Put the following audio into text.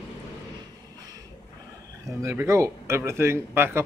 And there we go, everything back up